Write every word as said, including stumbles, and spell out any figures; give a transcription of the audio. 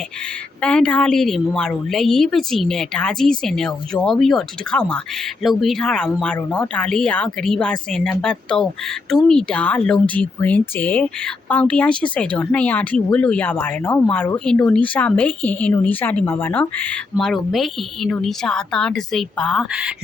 ပန်းဓားလေးတွေမမတို့လက်ရေးပကြီးနဲ့ဓားကြီးစင်နဲ့ကိုရောပြီးတော့ဒီတစ်ခေါက်မှာလုပ်ပေးထားတာမမတို့နော်ဒါလေးကကတ္တီပါစင်နံပါတ်သုံးနှစ်မီတာလုံချည်ကွင်းကျယ်ပေါင်တစ်ရာ့ရှစ်ဆယ်ကျော်နှစ်ရာထိဝတ်လို့ရပါတယ်နော်မမတို့အင်ဒိုနီးရှား made in Indonesia ဒီမှာပါနော်မမတို့ made in Indonesia အသားတစိမ့်ပါ။